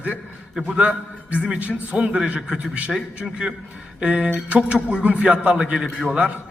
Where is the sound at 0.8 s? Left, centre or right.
Right.